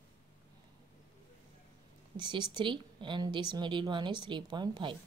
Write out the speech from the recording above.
This is 3 and this middle one is 3.5.